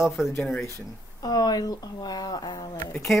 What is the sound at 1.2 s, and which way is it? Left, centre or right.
Speech, left.